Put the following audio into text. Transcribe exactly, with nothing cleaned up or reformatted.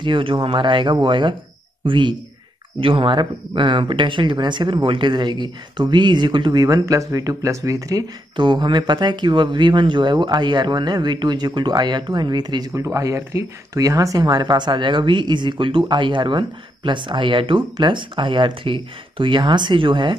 और जो हमारा आएगा वो आएगा V, जो हमारा पोटेंशियल डिफरेंस है फिर वोल्टेज रहेगी। तो V is equal to V one plus V two plus V three। तो हमें पता है कि वो we one जो है वो I R one है, V two is equal to I R two and V three is equal to I R three। तो यहाँ से हमारे पास आ जाएगा V is equal to I R one plus I R two plus I R three। तो यहाँ से जो है।